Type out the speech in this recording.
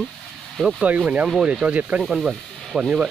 Gốc cây cũng phải ném vôi để cho diệt các những con khuẩn như vậy.